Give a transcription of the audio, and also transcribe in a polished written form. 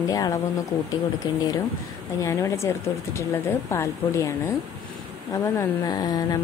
അളവൊന്ന് കൂട്ടി കൊടുക്കേണ്ടി വരും. അപ്പോൾ ഞാനിവിടെ ചേർത്ത് കൊടുത്തിട്ടുള്ളത് പാൽപ്പൊടിയാണ്. അപ്പോൾ.